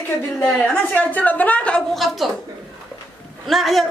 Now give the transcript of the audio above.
Billahi anaa 9 jir banaanka ugu qabto. Anaa ciyaar.